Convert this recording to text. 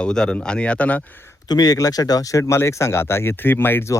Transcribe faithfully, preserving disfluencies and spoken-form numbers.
उदाहरण. आणि आता ना तुम्ही एक लक्षात ठेवा शेठ, मला एक सांगा, आता हे थ्री माईट जो.